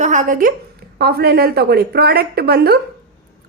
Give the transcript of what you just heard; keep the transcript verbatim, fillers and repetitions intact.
ಹಾಗಾಗಿ ಆಫ್ಲೈನಲ್ಲಿ ತೊಗೊಳ್ಳಿ. ಪ್ರಾಡಕ್ಟ್ ಬಂದು.